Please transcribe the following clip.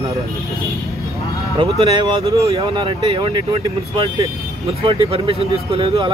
అని చెప్పేసి ప్రభుత్వ న్యాయవాదులు ఏమన్నారంటే, ఏమంటే ఎటువంటి మున్సిపాలిటీ పర్మిషన్ తీసుకోలేదు.